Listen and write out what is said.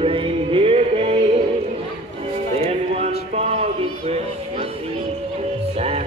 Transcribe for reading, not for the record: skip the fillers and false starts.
Reindeer games. Then one foggy Christmas Eve, Santa.